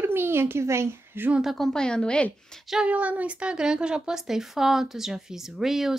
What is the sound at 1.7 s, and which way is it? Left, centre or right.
Speech, centre.